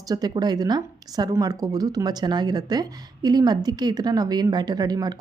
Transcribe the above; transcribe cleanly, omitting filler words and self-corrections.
ಜೊತೆ ಕೂಡ ಇದನ್ನು ಸರ್ವ್ ಮಾಡ್ಕೋಬೋದು, ತುಂಬ ಚೆನ್ನಾಗಿರುತ್ತೆ. ಇಲ್ಲಿ ಮಧ್ಯಕ್ಕೆ ಇದನ್ನು ನಾವೇನು ಬ್ಯಾಟರ್ ರೆಡಿ.